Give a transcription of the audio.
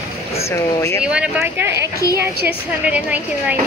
So, yep. You want to buy that? IKEA, just 199.